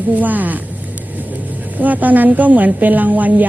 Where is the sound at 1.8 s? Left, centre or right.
Right.